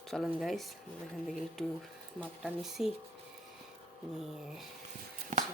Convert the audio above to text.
চলেন গাইস, এখান থেকে একটু মাপটা নিছি, নিয়ে।